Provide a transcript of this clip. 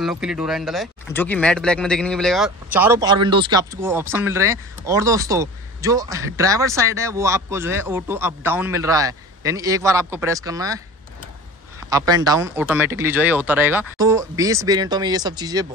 Unlock के लिए door handle है जो कि मैट ब्लैक में देखने को मिलेगा। चारों पावर विंडोज़ के आपको ऑप्शन मिल रहे हैं। और दोस्तों जो ड्राइवर साइड है वो आपको जो है auto up down मिल रहा है, यानी एक बार आपको प्रेस करना है, up and down automatically जो है होता रहेगा। तो 20 वेरिएंटों में ये सब चीज़ें।